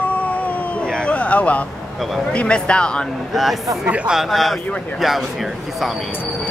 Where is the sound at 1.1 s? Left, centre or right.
Left.